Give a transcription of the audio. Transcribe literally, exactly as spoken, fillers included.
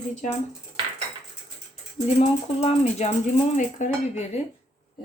Edeceğim. Limon kullanmayacağım. Limon ve karabiberi.